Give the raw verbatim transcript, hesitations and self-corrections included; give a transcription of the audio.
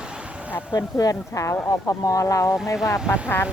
เพื่อนๆชาวอพมเราไม่ว่าประธาน